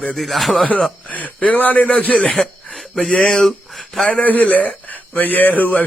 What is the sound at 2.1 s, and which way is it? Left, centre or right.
Speech, left.